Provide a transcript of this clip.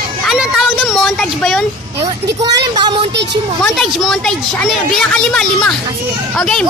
Ano tawag doon? Montage ba yun? Eh, hindi ko nga alam, baka montage yung montage. Montage, montage. Ano yun? Bilang ka lima, lima. Ah, sige. O, game.